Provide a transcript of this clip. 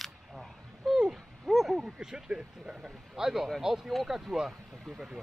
Gut geschüttelt. Also, auf die Okertour. Auf die Okertour.